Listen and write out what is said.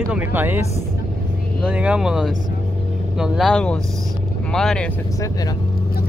Mi país, no digamos los lagos, mares, etcétera.